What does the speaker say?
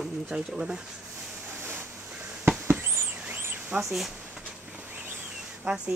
唔繼續啦咩？我試，我試。